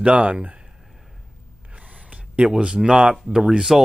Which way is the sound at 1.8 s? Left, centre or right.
Right.